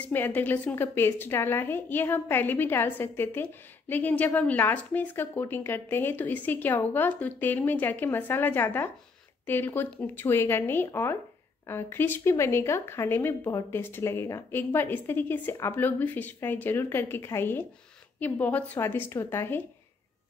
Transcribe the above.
इसमें अदरक लहसुन का पेस्ट डाला है। ये हम पहले भी डाल सकते थे, लेकिन जब हम लास्ट में इसका कोटिंग करते हैं तो इससे क्या होगा, तो तेल में जाके मसाला ज़्यादा तेल को छुएगा नहीं और क्रिस्पी बनेगा, खाने में बहुत टेस्ट लगेगा। एक बार इस तरीके से आप लोग भी फ़िश फ्राई ज़रूर करके खाइए, ये बहुत स्वादिष्ट होता है।